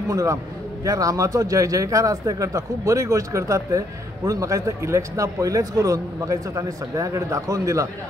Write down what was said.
म्हूण राम, त्या रामाचो जय जयकार आज ते करता. खूब बरी गोश्ट करतात ते. पूण म्हाका दिसता इलेक्शना पयलेच करून म्हाका दिसता तांणी सगळ्यां कडेन दाखोवन दिला.